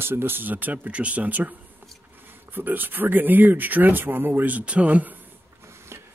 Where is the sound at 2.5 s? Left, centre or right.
Right.